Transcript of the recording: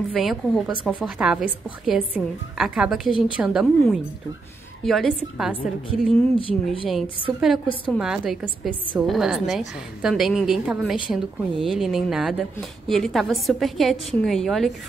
Venha com roupas confortáveis, porque assim, acaba que a gente anda muito. E olha esse pássaro, que lindinho, gente. Super acostumado aí com as pessoas, né? Também ninguém tava mexendo com ele, nem nada. E ele tava super quietinho aí, olha que